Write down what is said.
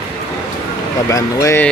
طبعا وين؟